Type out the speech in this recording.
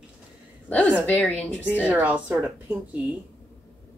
That was very interesting. These are all sort of pinky.